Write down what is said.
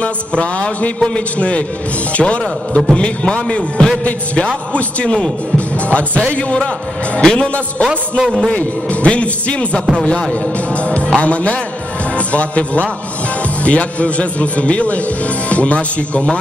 Нас справжній помічник. Вчора допоміг мамі вбити цвях у стіну. А це Юра. Він у нас основний. Він всім заправляє. А мене звати Влад. І як ви вже зрозуміли, у нашій команді.